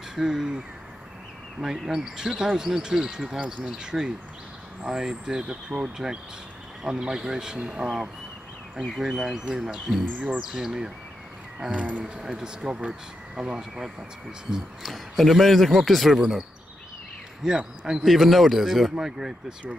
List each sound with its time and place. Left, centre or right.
0.1 s speech: centre
1.6 s speech: centre
11.7 s speech: right
12.0 s speech: centre
14.8 s a man's voice: centre
17.6 s speech: centre
18.0 s a man's voice: centre